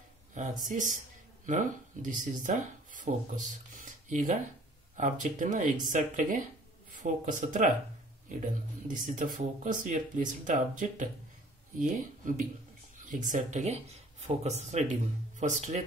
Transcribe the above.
Axis. Now this is the focus. ಈಗ ಆಬ್ಜೆಕ್ಟನ್ನು ಎಕ್ಸಾಕ್ಟಾಗಿ focus ಹತ್ರ ಇಡೋಣ. This is the focus. We are placed the object A B. ಎಕ್ಸಾಕ್ಟಾಗಿ focus ಹತ್ರ ಇಟ್ಟಿದ್ದೀನಿ. First ರೇ.